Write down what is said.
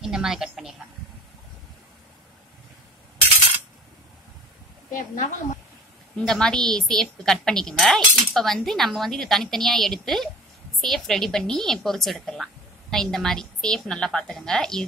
இந்த மாதிரி கட் பண்ணிடலாம். இந்த மாதிரி சேஃப் கட் பண்ணிக்கோங்க. இப்போ வந்து நம்ம வந்து இது தனித்தனியாக எடுத்து சேஃப் ரெடி பண்ணி பொரிச்சு எடுத்துடலாம். இந்த மாதிரி சேஃப் நல்லா பார்த்துக்கோங்க.